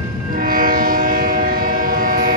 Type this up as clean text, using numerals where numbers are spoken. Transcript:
(no speech)